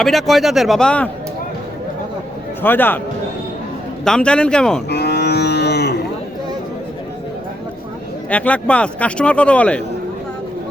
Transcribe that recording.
গাভীটা কয় দাঁতের বাবা? 6 দাঁত। দাম চাইলেন কেমন? 1,05,000। কাস্টমার কত বলে?